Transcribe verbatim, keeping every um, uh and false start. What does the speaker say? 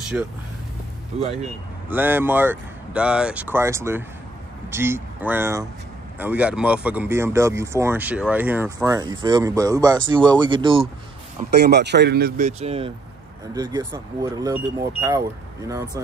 Shit. We right here. Landmark, Dodge, Chrysler, Jeep, Ram, and we got the motherfucking B M W foreign shit right here in front, you feel me? But we about to see what we could do. I'm thinking about trading this bitch in and just get something with a little bit more power, you know what I'm saying?